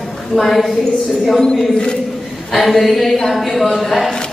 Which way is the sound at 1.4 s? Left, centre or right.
Left.